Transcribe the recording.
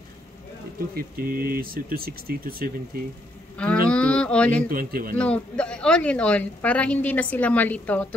250, 260, 270. Ah, all in 21. No, all in all, para hindi na sila malito.